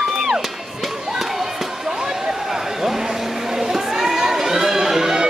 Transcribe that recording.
What?